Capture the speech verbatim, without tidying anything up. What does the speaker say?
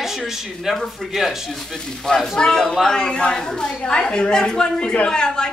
Sure she'd never forget she's fifty-five, so we got a lot of reminders. Oh my God. I think that's one reason why I like.